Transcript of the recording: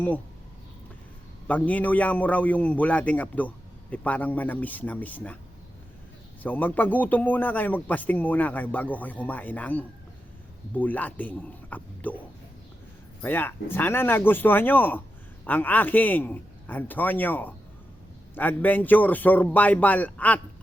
Mo. Pag nginuya mo raw yung bulating apdo, ay parang manamis-namis na. So magpagutom muna kayo, magpasting muna kayo bago kayo kumain ng bulating apdo. Kaya sana nagustuhan nyo ang aking Antonio Adventure Survival at